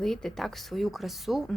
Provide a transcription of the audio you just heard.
Так, свою красу.